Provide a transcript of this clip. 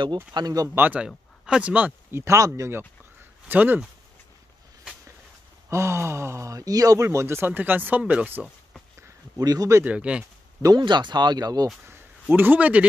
하는 건 맞아요. 하지만 이 다음 영역, 저는 이 업을 먼저 선택한 선배로서 우리 후배들에게 농자사학이라고, 우리 후배들이.